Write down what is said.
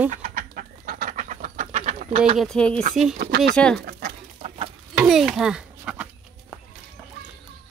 দেখে থুয়ে গেছি, দিস এই খা।